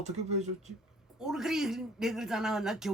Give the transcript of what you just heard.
어떻게 베줬지? 오늘 그래 내 그러잖아. 나.